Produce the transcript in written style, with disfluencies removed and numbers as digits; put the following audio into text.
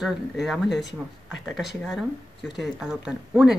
Le damos y le decimos, hasta acá llegaron, si ustedes adoptan una